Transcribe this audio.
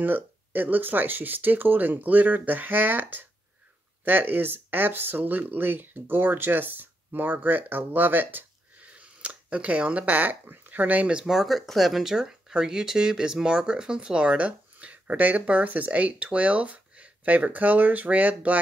And it looks like she stickled and glittered the hat. That is absolutely gorgeous, Margaret. I love it. Okay, on the back, her name is Margaret Clevenger. Her YouTube is Margaret from Florida. Her date of birth is 8/12. Favorite colors, red, black,